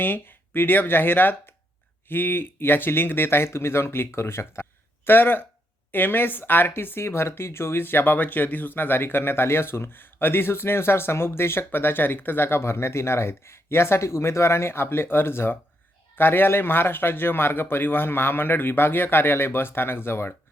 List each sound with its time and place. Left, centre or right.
0.0 s speech: left
5.0 s speech: left